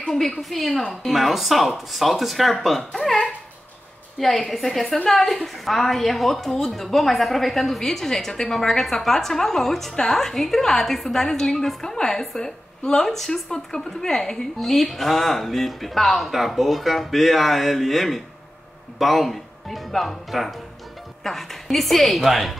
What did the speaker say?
Com bico fino. Mas é um salto. Salto escarpão. É. E aí, esse aqui é sandália. Ai, errou tudo. Bom, mas aproveitando o vídeo, gente, eu tenho uma marca de sapato, chama Lout, tá? Entre lá, tem sandálias lindas como essa. loutshoes.com.br. Lip. Ah, lip. Balm. Tá, boca. B-A-L-M. Balm. Lip balm. Tá. Tá. Iniciei. Vai.